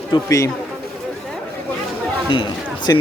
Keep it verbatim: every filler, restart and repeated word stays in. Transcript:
টুপি, হুম।